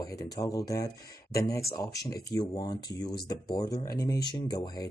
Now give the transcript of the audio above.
Ahead and toggle that. The next option, if you want to use the border animation, go ahead.